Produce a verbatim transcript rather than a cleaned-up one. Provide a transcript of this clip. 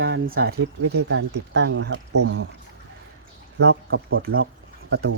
การสาธิตวิธีการติดตั้งนะครับ ปุ่ม ล็อกกับปลดล็อกประตู